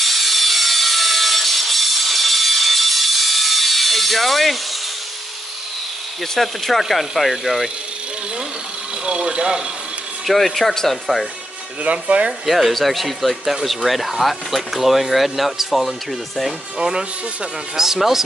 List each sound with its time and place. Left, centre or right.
0.0 s sawing: centre
6.3 s speech: centre
9.0 s speech: right
10.2 s speech: centre
11.8 s speech: right
12.4 s speech: centre
16.7 s speech: centre